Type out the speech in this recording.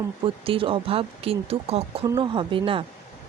সম্পত্তির অভাব কিন্তু কখনো হবে না।